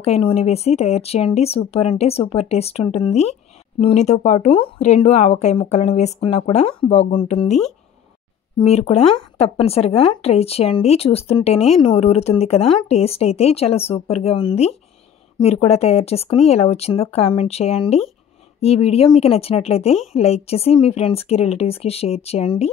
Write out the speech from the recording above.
ఆవకాయ నూనె వేసి తయారు చేయండి. సూపర్ అంటే సూపర్ టేస్ట్ ఉంటుంది. నూనెతో పాటు 2 ఆవకాయ ముక్కలను వేసుకున్నా కూడా బాగుంటుంది. మీరు కూడా తప్పనిసరిగా ట్రై చేయండి. చూస్తుంటేనే నోరూరుతుంది కదా, టేస్ట్ అయితే చాలా సూపర్గా ఉంది. మీరు కూడా తయారు చేసుకుని ఎలా వచ్చిందో కామెంట్ చేయండి. ఈ వీడియో మీకు నచ్చినట్లయితే లైక్ చేసి మీ ఫ్రెండ్స్కి, రిలేటివ్స్కి షేర్ చేయండి.